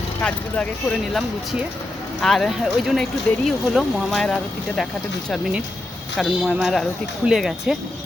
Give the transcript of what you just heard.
কাজগুলো আগে করে নিলাম গুছিয়ে। আর ওই জন্য একটু দেরি হলো মহামায়ার আরতিটা দেখাতে 2-4 মিনিট, কারণ মহামায়ার আরতি খুলে গেছে।